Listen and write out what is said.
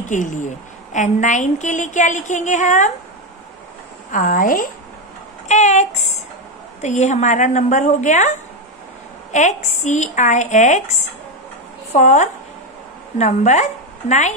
के लिए। एंड 9 के लिए क्या लिखेंगे हम? IX। तो ये हमारा नंबर हो गया XCIX for number 9।